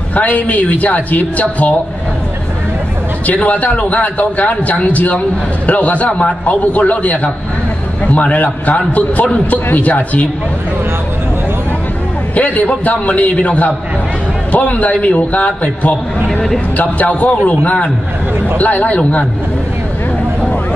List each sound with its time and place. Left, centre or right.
0.1 s a woman's voice: left
3.3 s a woman's voice: left
12.4 s a man's voice: left